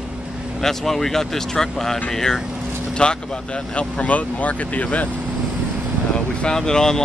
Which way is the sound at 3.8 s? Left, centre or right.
Left.